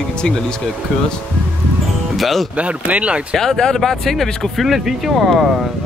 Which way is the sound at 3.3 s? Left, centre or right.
Centre.